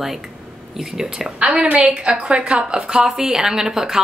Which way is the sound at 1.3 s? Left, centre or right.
Right.